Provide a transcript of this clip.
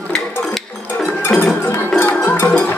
(no speech)